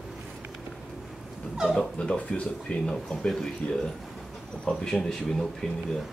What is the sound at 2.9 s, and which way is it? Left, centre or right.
Speech, centre.